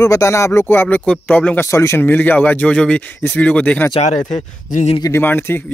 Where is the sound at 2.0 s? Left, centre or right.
Left.